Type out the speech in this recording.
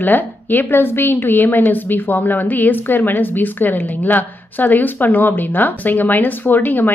A plus b into a minus b ஃபார்மில் வந்து a square minus b square இல்லைங்களா? So அதை use பண்ணோம் அப்படின்னா, ஸோ இங்கே -4d, இங்கே.